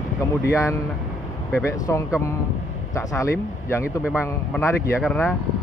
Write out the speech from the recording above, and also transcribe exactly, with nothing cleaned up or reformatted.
Kemudian bebek songkem Cak Salim yang itu memang menarik ya, karena